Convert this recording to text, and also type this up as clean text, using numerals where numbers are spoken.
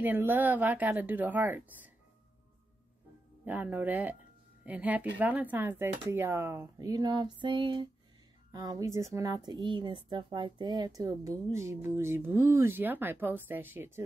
In love, I gotta do the hearts. Y'all know that. And happy Valentine's Day to y'all. You know what I'm saying? We just went out to eat and stuff like that to a bougie, bougie, bougie. I might post that shit too.